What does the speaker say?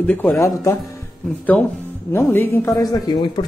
Decorado, tá? Então, não liguem para isso daqui. O importante